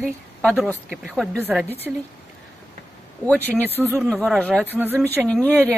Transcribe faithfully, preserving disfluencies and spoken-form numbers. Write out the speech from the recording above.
Подростки приходят без родителей, очень нецензурно выражаются, на замечания не